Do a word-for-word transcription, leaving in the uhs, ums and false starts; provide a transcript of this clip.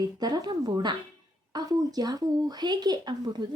ಥರ ನಂಬೋಣ. ಅವು ಯಾವುವು, ಹೇಗೆ ಎಂಬುದನ್ನು.